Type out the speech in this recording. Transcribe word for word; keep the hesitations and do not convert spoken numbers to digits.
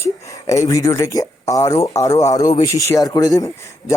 এই ভিডিওটাকে আরও আরও আরও বেশি শেয়ার করে দেবেন।